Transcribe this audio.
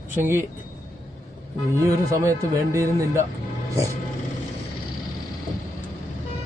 പക്ഷെങ്കിൽ ഈ ഒരു സമയത്ത് വേണ്ടിയിരുന്നില്ല.